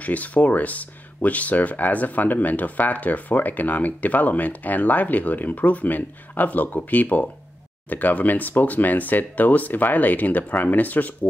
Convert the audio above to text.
Forests, which serve as a fundamental factor for economic development and livelihood improvement of local people. The government spokesman said those violating the Prime Minister's